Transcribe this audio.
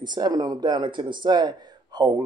57 on them down there to the side. Whole.